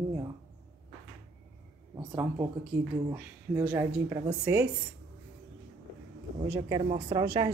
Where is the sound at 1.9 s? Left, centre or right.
Centre.